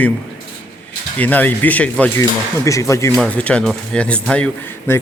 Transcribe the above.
І навіть більше як 2 дюйма. Ну, більше як 2 дюйма, звичайно, я не знаю, на